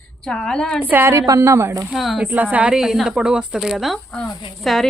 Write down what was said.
చాలా అంటే శారీ పన్నా మేడం. ఇట్లా శారీ ఇంత పొడవు వస్తది కదా. శారీ.